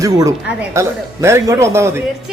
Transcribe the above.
കൂടും. അല്ല, നേരെ ഇങ്ങോട്ട് വന്നാൽ മതി. തീർച്ചയായും.